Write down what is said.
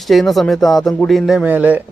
ചെയ്യുന്ന സമയത്ത് ആത്തംകുടീന്റെ മേലെ